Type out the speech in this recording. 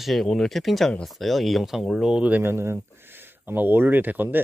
사실 오늘 캠핑장을 갔어요. 이 영상 올라오도 되면은 아마 월요일이 될 건데.